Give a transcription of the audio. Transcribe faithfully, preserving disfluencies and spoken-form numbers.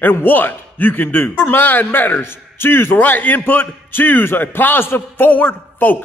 and what you can do. Your mind matters. Choose the right input. Choose a positive forward focus.